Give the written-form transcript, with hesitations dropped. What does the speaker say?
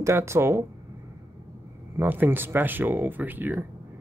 That's all. Nothing special over here.